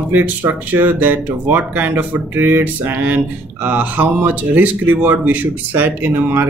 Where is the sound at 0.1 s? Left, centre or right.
Right.